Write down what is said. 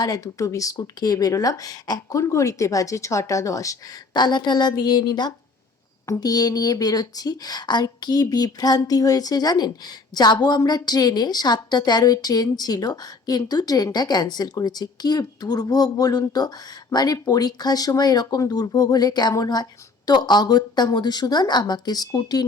আর দুটো বিস্কুট খেয়ে বেরোলাম। এখন ঘড়িতে বাজে 6:10। তালা টালা দিয়ে নিলাম, দিয়ে নিয়ে বেরোচ্ছি। আর কি বিভ্রান্তি হয়েছে জানেন, যাব আমরা ট্রেনে, 7:13-য় ট্রেন ছিল, কিন্তু ট্রেনটা ক্যান্সেল করেছে। কি দুর্ভোগ বলুন তো, মানে পরীক্ষার সময় এরকম দুর্ভোগ হলে কেমন হয়। তো অগত্যা মধুসূদন আমাকে স্কুটি।